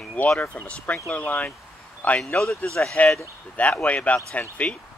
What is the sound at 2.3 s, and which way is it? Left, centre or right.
Speech, centre.